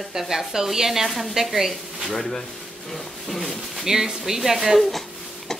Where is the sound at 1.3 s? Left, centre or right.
Centre.